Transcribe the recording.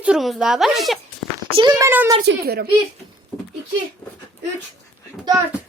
Turumuz daha var. Şimdi ben onları çekiyorum. 1, 2, 3, 4.